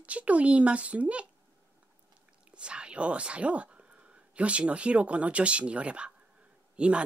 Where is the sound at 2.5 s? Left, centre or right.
Right.